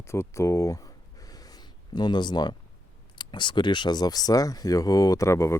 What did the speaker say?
То, ну, не знаю. Скоріше за все, його треба.